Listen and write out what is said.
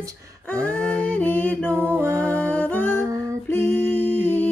I need no other plea.